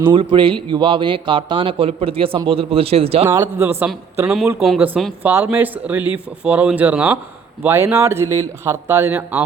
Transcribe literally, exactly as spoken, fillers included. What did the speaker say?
നൂൽപ്പുഴയിൽ യുവാവിനെ കാട്ടാന കൊലപ്പെടുത്തിയ സംഭവത്തിൽ പ്രതിഷേധിച്ച് നാളത്തെ ദിവസം തൃണമൂൽ കോൺഗ്രസും ഫാർമേഴ്സ് റിലീഫ് ഫോറവും ചേർന്ന് വയനാട് ജില്ലയിൽ ഹർത്താലിന്.